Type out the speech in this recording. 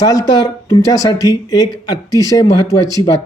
चाल तर तुमच्यासाठी एक अतिशय महत्त्वाची बातमी.